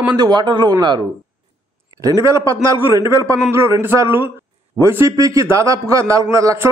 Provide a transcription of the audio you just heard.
మంది ఓటర్లు ఉన్నారు. 2014, 2019లో రెండుసార్లు వైసీపీకి దాదాపుగా 4.5 లక్షల.